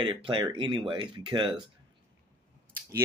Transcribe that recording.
player anyways, because,